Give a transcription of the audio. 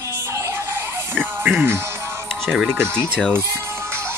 She had really good details.